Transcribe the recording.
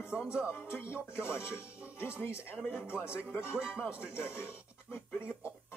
Thumbs up to your collection. Disney's animated classic, The Great Mouse Detective. Video.